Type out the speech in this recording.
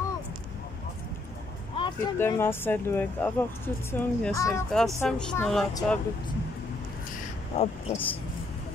Գիտեմ ասելու եք առողջություն, ես էլ կասեմ շնորհակալություն։ Ապրես։